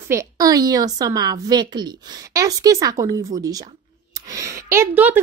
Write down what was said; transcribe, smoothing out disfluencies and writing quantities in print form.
Fè anyen ansanm avèk li. Èske sa konn rive w deja? E dot.